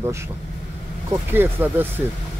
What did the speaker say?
došla. Ko kec na desetku.